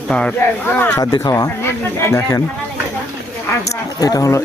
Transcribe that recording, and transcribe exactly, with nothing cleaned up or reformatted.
তার খাদ্য খাওয়া। দেখেন, এটা হলো।